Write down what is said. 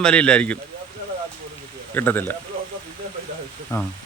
വിലയില്ലായിരിക്കും, കിട്ടത്തില്ല. ആ.